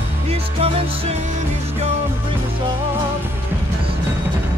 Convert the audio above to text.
He's coming soon, he's gonna bring us all peace.